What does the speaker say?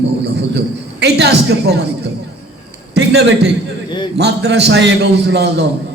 মৌলা হুজুর, এইটা আজকে প্রমাণিত, ঠিক না বেঠিক? মাদ্রাসায় গৌসুল আজম।